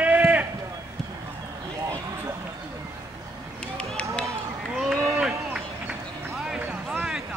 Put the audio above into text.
Weiter, weiter!